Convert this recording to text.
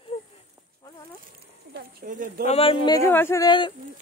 আমার মেজো ভাসুরের।